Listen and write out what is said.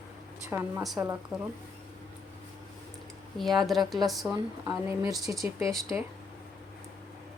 छान मसाला करून. ही अद्रक, लसूण आणि मिरचीची पेस्ट आहे.